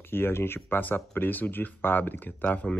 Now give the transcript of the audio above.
Que a gente passa preço de fábrica, tá, família?